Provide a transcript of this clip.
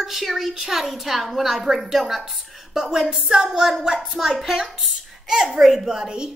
Cheery chatty town when I bring donuts, but when someone wets my pants, everybody